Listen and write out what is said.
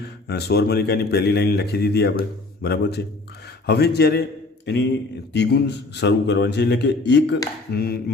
સ્વરમલિકાની પહેલી લાઈન લખી દીધી આપણે, બરાબર છે? હવે જ્યારે એની ત્રિગુણ શરૂ કરવાની છે, એટલે કે એક.